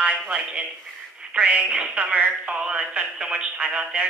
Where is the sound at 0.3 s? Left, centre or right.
Centre.